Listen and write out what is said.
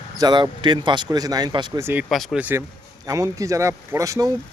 যারা 10 পাস করেছে, 9 পাস করেছে, 8 পাস করেছে, এমনকি যারা পড়াশোনাও।